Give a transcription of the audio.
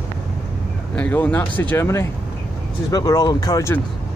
There you go, Nazi Germany. This is what we're all encouraging.